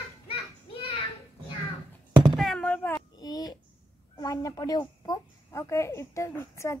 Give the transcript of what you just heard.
ഇപ്പം നമ്മൾ ഈ മഞ്ഞപ്പൊടി ഉപ്പും ഒക്കെ ഇട്ട് മിക്സ്.